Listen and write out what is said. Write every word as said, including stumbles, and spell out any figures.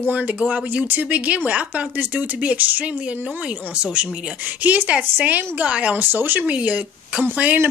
Wanted to go out with you to begin with. I found this dude to be extremely annoying on social media. He is that same guy on social media complaining.